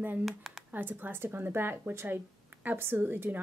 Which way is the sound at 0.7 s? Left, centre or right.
Right.